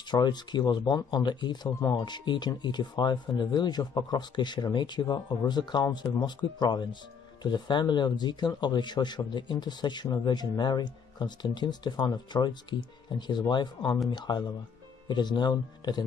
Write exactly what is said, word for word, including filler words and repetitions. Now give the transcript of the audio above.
Troitsky was born on the eighth of March eighteen eighty-five in the village of Pokrovskoye-Sheremetyevo of Ruza County of Moscow Province, to the family of deacon of the Church of the Intercession of Virgin Mary Konstantin Stefanov Troitsky and his wife Anna Mikhailova. It is known that in